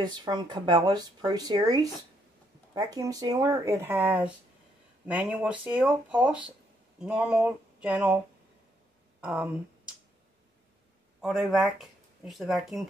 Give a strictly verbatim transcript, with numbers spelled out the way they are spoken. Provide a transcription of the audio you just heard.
Is from Cabela's Pro Series vacuum sealer. It has manual seal, pulse, normal, gentle, um, auto vac. There's the vacuum.